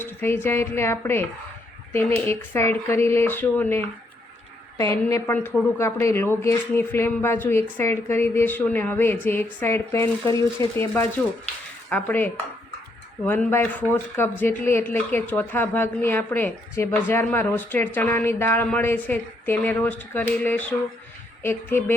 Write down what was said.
થઈ જાય એટલે આપણે તેને એક સાઈડ કરી લેશું અને પેનને પણ થોડુંક આપણે લો ગેસની ફ્લેમ બાજુ એક સાઈડ કરી દઈશું. અને હવે જે એક સાઈડ પેન કર્યું છે તે બાજુ આપણે 1/4 કપ જેટલી, એટલે કે ચોથા ભાગની આપણે જે બજારમાં રોસ્ટેડ ચણાની દાળ મળે છે તેને રોસ્ટ કરી લેશું. 1થી 2.